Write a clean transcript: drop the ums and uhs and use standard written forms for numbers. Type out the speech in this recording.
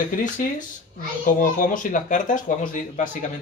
De Crisis, como jugamos sin las cartas, jugamos básicamente.